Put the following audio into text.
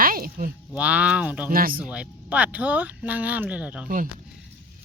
พุ่น ว้าว ดอกนี้สวย ปัดเถอะ นางงามเลยล่ะดอก พุ่น